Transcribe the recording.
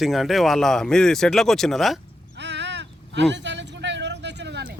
అంటే వాళ్ళ మీ షెడ్లకు వచ్చినదా? చల్లించుకుంటా ఈడ వరకు తెచ్చిన దాన్ని.